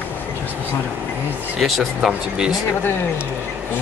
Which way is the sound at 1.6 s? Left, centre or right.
Centre.